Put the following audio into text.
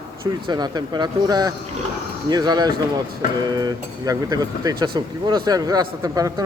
Czujce na temperaturę, niezależną od jakby tej czasówki. Po prostu jak wzrasta temperatura,